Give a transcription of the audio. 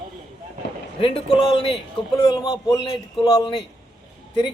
రెండు కులాలని, కొప్పుల వెలమ పోలినేటి కులాలని తిరిగి.